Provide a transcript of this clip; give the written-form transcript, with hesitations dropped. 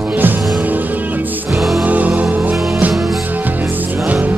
And Star Wars is.